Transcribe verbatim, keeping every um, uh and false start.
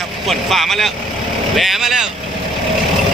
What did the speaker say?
ฝนฝ่ามาแล้ว แหล่มาแล้ว